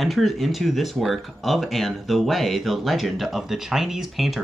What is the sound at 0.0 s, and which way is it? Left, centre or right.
Speech, centre.